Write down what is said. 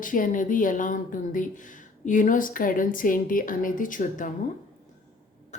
అనేది ఎలా ఉంటుంది, యూనివర్స్ గైడెన్స్ ఏంటి అనేది చూద్దాము.